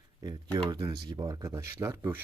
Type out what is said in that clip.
Evet, gördüğünüz gibi arkadaşlar bu.